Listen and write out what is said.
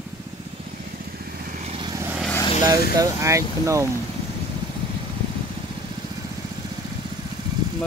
ផ្លូវទៅឯកភ្នំ។